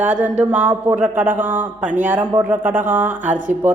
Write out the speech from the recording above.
அதாவது வந்து மாவு போடுற கடகம், பணியாரம் போடுற கடகம், அரிசி போடுற.